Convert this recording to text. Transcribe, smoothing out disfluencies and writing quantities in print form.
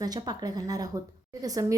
पाकळ्या घालणार आहोत. कसं.